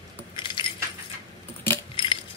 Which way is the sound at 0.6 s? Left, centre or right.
Left.